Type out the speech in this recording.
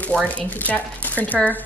or an inkjet printer.